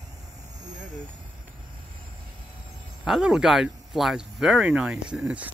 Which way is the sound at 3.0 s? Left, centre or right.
Centre.